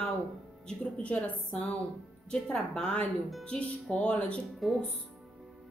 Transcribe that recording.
De grupo de oração, de trabalho, de escola, de curso.